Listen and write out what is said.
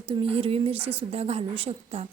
तुम्ही हिरवी मिरचीसुद्धा घालू शकता.